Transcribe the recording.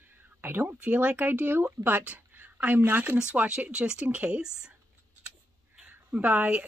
I don't feel like I do, but I'm not going to swatch it just in case. By